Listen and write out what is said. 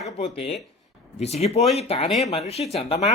కాకపోతే విసిగిపోయి తానే మనిషి చందమామ.